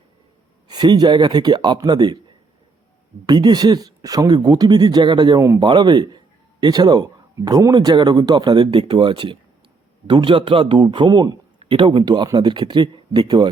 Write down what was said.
সেই জায়গা থেকে আপনাদের বিদেশের সঙ্গে গতিবিধির জায়গাটা যেমন বাড়াবে, এছাড়াও ভ্রমণের জায়গাটাও কিন্তু আপনাদের দেখতে পাওয়া যাচ্ছে। দূরযাত্রা, দূর ভ্রমণ, এটাও কিন্তু আপনাদের ক্ষেত্রে দেখতে পাওয়া।